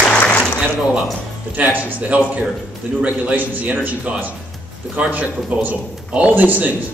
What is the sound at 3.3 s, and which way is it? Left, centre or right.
A man's voice, right.